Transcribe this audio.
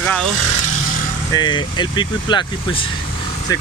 El pico y placa y pues se